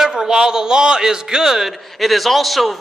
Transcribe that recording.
While the law is good, it is also